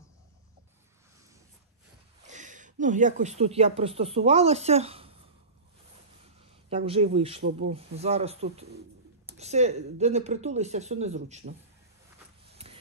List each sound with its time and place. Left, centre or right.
2.2 s speech: right
6.7 s speech: centre